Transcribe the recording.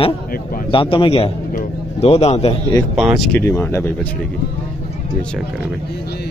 दांतों में क्या है? दो दांत है। 1.5 की डिमांड है भाई बछड़े की। ये चेक करें भाई।